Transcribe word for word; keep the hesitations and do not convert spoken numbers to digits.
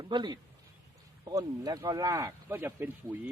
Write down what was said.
ลผลิต ต้นและก็รากก็จะเป็นปุ๋ย